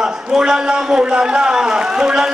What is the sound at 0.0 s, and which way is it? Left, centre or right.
A man's voice, centre.